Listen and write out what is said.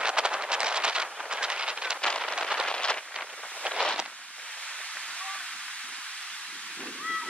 (no speech)